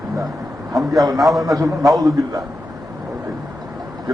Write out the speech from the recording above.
ஹம்ஜாவை நாம என்ன சொல்றோம்? நவுது பில்லா.